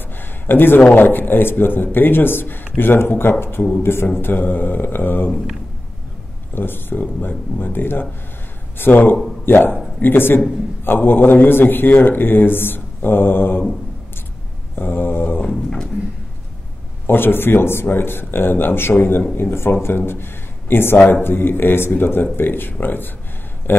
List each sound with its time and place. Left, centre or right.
0.2 s a sound: left
0.9 s a man's voice: left
4.2 s mantra: left
6.5 s a man's voice: left
8.7 s mantra: left
9.5 s a man's voice: left
14.8 s a man's voice: left
15.4 s speech: centre
17.0 s a man's voice: left